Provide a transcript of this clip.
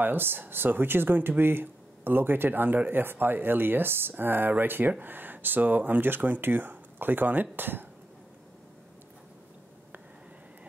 Files, so which is going to be located under FILES right here. So I'm just going to click on it.